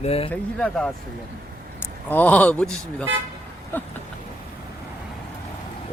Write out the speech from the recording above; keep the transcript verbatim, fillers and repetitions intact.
네. 저 일하다 왔어요. 아, 멋지십니다.